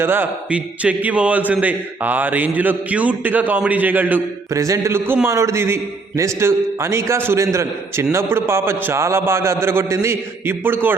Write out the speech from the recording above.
కదా, పిచ్చెక్కి పోవాల్సిందే. ఆ రేంజ్ లో క్యూట్ గా కామెడీ చేయగలడు. ప్రెజెంట్ లుక్ మనోడిది ఇది. నెక్స్ట్ అనికా సురేంద్రన్. చిన్నప్పుడు పాప చాలా బాగా అద్దరగొట్టింది. ఇప్పుడు కూడా.